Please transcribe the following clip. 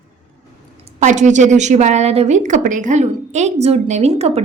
पाचवीच्या दिवशी बाळाला नवीन कपडे घालून एक जोड नवीन कपडे.